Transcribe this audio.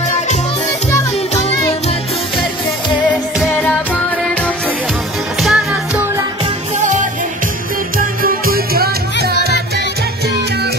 Il mondo è matto perché se l'amore non c'è, sarà sola canzone, per quanto cui fiori sarà.